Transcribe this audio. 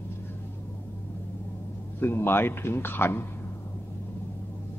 ซึ่งหมายถึงขันธ์